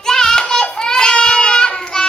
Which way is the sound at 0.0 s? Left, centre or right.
Centre.